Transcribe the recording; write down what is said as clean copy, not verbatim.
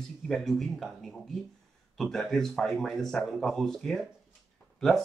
की वैल्यू भी निकालनी होगी, तो that is 5 - 7 का whole square plus.